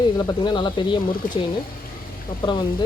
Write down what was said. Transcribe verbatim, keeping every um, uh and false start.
இதில் பார்த்திங்கன்னா நல்லா பெரிய முறுக்கு செயின். அப்புறம் வந்து.